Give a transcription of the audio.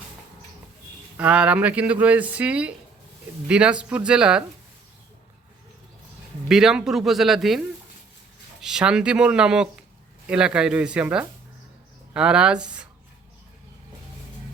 আর আমরা কিন্তু রয়েছি দিনাজপুর জেলার বিরামপুর উপজেলাধীন শান্তিমোড় নামক এলাকায় রয়েছি আমরা। আর আজ।